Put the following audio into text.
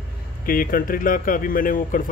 कि ये country lock का अभी मैंने वो।